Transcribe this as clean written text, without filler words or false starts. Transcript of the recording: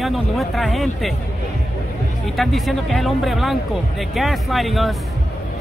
Nuestra gente. Y están diciendo que es el hombre blanco. They're gaslighting us.